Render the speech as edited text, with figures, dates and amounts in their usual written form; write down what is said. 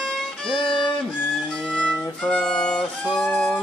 Re, mi, fa, sol.